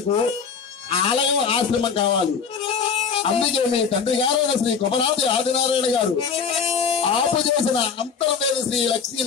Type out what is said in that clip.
ఆలయం ఆశ్రమం కావాలి. అందుకే మీ తండ్రి గారైన శ్రీ కొమరాతి ఆదినారాయణ గారు ఆపు చేసిన అంతర్వేది శ్రీ లక్ష్మీ.